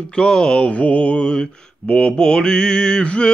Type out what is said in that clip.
Cavoi, boboli.